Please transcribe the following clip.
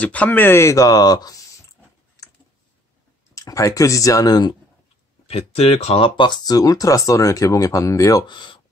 판매가 밝혀지지 않은 배틀 강화박스 울트라썬을 개봉해 봤는데요.